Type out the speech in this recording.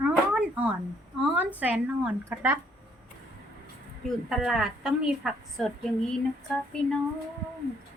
อ่อนอ่อนอ่อนแสนอ่อนครับ อยู่ตลาดต้องมีผักสดอย่างนี้นะคะพี่น้อง